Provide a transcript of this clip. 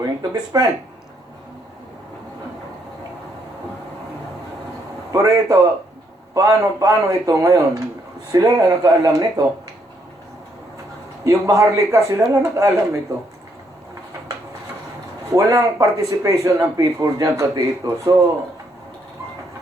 Going to be spent. Pero ito, paano ito ngayon? Sila na nakaalam nito. Yung Maharlika, sila na nakaalam nito. Walang participation ng people dyan pati ito. So,